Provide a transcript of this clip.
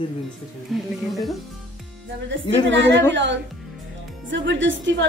जबरदस्ती बना रहा व्लॉग, जबरदस्ती।